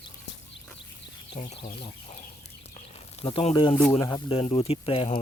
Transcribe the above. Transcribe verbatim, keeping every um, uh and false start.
ต้องถอนออก เราต้องเดินดูนะครับ เดินดูที่แปลงของ